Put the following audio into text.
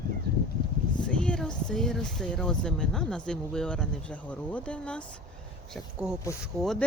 Сиро, сиро, сиро. Озимина, на зиму виорані вже городи в нас. Вже в кого посходи.